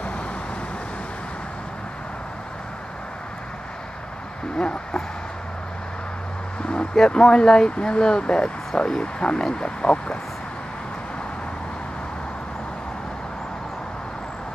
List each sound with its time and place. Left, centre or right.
4.6 s speech: left
6.6 s a sound: left
7.1 s speech: left